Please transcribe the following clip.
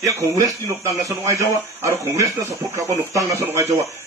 Ia Congress-ni nokdangnasan ong·aijawa, aro Congress-na support ka·gipa nokdangnasan ong·aijawa.